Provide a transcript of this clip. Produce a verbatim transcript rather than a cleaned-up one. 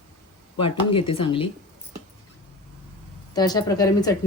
वाटून घेते चांगली. तर अशा प्रकारे मी चटणी.